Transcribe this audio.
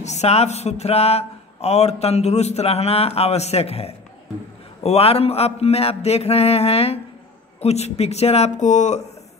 साफ सुथरा और तंदुरुस्त रहना आवश्यक है। वार्म अप में आप देख रहे हैं कुछ पिक्चर आपको।